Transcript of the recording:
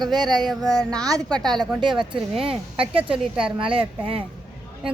வேறு நாதிப்பட்டாவில் கொண்டே வச்சிருவேன், வைக்க சொல்லிட்டார் மலையப்பன்.